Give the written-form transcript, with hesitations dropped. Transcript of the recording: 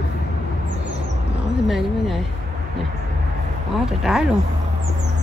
Đó, thế này như thế này. Nè, quá trời trái luôn.